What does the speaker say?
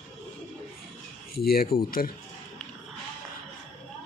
ये है कबूतर।